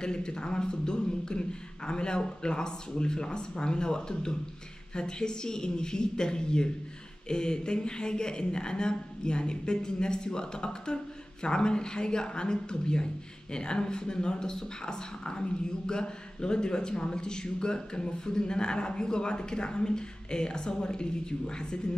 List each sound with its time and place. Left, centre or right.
0.0 s speech: left